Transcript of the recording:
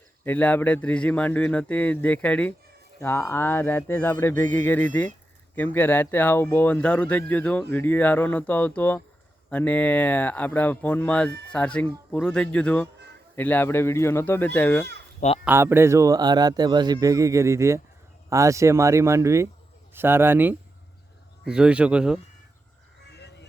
એટલે આપણે ત્રીજી માંડવી નહોતી દેખાડી. આ રાતે જ આપણે ભેગી કરી હતી, કેમ કે રાતે હાવ બહુ અંધારું થઈ ગયું હતું, વિડીયો સારો નહોતો આવતો અને આપણા ફોનમાં ચાર્જિંગ પૂરું થઈ ગયું હતું, એટલે આપણે વિડીયો નહોતો બતાવ્યો. પણ આપણે જો આ રાતે પાછી ભેગી કરી હતી. આ છે મારી માંડવી સારાની, જોઈ શકો છો.